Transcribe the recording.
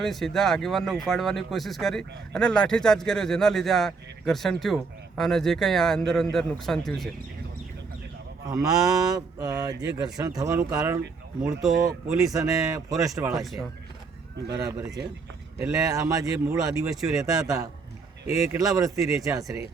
સીધા આગેવાનને ઉપાડવાની કોશિશ કરી અને લાઠીચાર્જ કર્યો, જેના લીધે આ ઘર્ષણ થયું અને જે કંઈ આ અંદર અંદર નુકસાન થયું છે. આમાં જે ઘર્ષણ થવાનું કારણ મૂળ તો પોલીસ અને ફોરેસ્ટવાળા છે, બરાબર છે. એટલે આમાં જે મૂળ આદિવાસીઓ રહેતા હતા એ કેટલા વર્ષથી રહે છે આશરે?